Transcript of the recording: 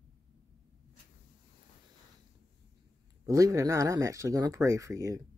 Believe it or not, I'm actually going to pray for you.